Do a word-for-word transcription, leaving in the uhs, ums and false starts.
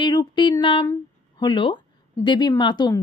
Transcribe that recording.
এই রূপটির নাম হলো দেবী মাতঙ্গী।